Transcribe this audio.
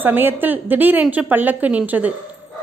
சமயத்தில் திடீரென்று பல்லக்கு நின்றது.